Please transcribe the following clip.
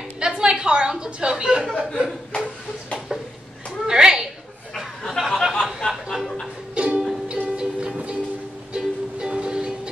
That's my car, Uncle Toby. All right.